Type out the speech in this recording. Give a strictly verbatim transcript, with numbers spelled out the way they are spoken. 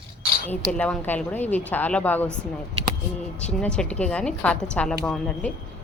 ఈ తెల్ల వంకాయలు కూడా ఇవి చాలా బాగా వస్తున్నాయి. ఈ చిన్న చెట్టుకే కానీ ఖాతా చాలా బాగుందండి.